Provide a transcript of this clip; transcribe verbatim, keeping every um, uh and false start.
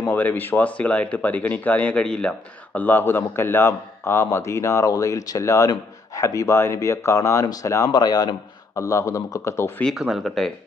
അവരെ വിശ്വാസികളായിട്ട് പരിഗണിക്കാനേ കഴിയില്ല. അള്ളാഹു നമുക്കെല്ലാം ആ മദീന റൗളയിൽ ചെല്ലാനും ഹബീബായ നബിയെ കാണാനും സലാം പറയാനും അള്ളാഹു നമുക്കൊക്കെ തൗഫീഖ് നൽകട്ടെ.